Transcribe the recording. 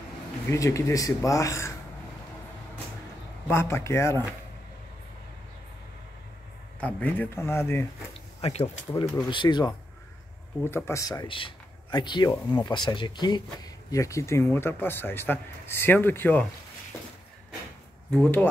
Vídeo aqui desse bar. Bar Paquera. Tá bem detonado, hein? Aqui, ó. Eu falei pra vocês, ó. Outra passagem. Aqui, ó, uma passagem aqui. E aqui tem outra passagem, tá? Sendo que, ó, do outro lado.